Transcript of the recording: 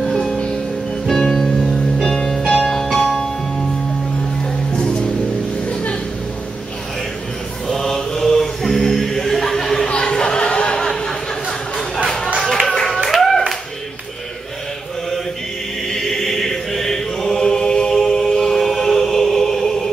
I will follow him wherever he may go.